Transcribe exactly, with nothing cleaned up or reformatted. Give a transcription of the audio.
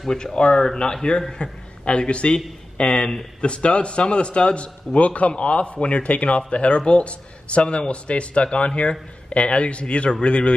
Which are not here, as you can see. And the studs, some of the studs will come off when you're taking off the header bolts. Some of them will stay stuck on here. And as you can see, these are really, really